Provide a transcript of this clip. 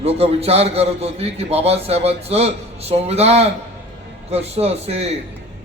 लोक विचार करत होती की बाबासाहेबांचं संविधान कसं असेल.